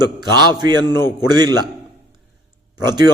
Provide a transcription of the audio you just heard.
ಕಾಫಿಯನ್ನು ಕುಡಿದಿಲ್ಲ. ಪ್ರತಿಯೊಂದು.